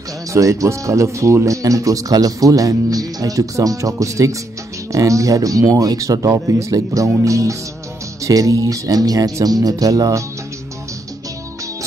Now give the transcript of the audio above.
So it was colorful and I took some choco sticks, and we had more extra toppings like brownies, cherries, and we had some Nutella.